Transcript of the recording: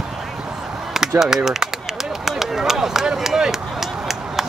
Good job, Haber.